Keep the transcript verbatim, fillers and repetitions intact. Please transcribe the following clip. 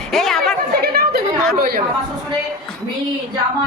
এই আবার থেকে নাও, দেখবে গোল হয়ে যাবে। মামা শ্বশুরের মেয়ে জামাই।